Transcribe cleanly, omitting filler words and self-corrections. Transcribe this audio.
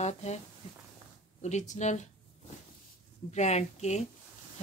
है, original brand के।